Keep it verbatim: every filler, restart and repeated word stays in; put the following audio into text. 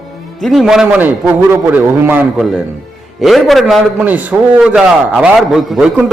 তিনি মনে মনে প্রভুর ওপরে অভিমান করলেন। এরপরে নারদমুনি সোজা আবার বৈকুণ্ঠ।